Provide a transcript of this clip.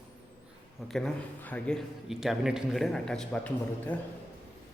ಓಕೆನಾ? ಹಾಗೆ ಈ ಕ್ಯಾಬಿನೆಟ್ ಹಿಂದ್ಗಡೆ ಅಟ್ಯಾಚ್ ಬಾತ್ರೂಮ್ ಬರುತ್ತೆ.